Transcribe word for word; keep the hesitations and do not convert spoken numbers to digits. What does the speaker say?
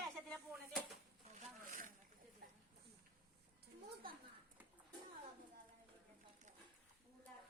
വേഷത്തിലാ പോണത്? മൂത്തമ്മ. ഭൂത.